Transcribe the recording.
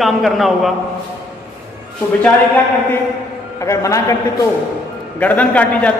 काम करना होगा। तो बेचारे क्या करते, अगर मना करते तो गर्दन काटी जाती।